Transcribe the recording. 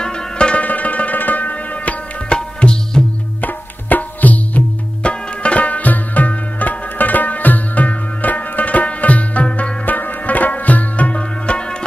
(no speech)